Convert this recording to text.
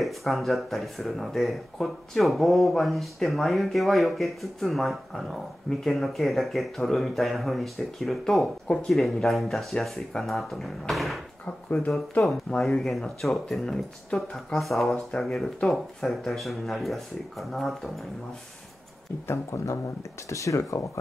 掴んじゃったりするので、こっちを棒刃にして眉毛は避けつつ、眉間の毛だけ取るみたいな風にして切ると、こう綺麗にライン出しやすいかなと思います。角度と眉毛の頂点の位置と高さ合わせてあげると左右対称になりやすいかなと思います。一旦こんなもんで、ちょっと白いか分か